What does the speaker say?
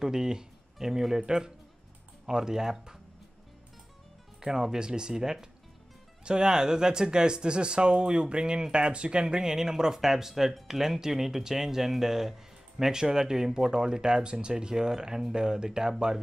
To the emulator or the app, you can obviously see that. So yeah, that's it guys. This is how you bring in tabs. You can bring any number of tabs. That length you need to change, and make sure that you import all the tabs inside here and the tab bar.